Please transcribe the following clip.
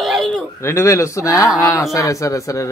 2000 వస్తున్నాయా? సరే సరే సరే.